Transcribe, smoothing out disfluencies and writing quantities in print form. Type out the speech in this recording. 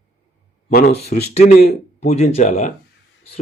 మనం సృష్టిని పూజించాలా?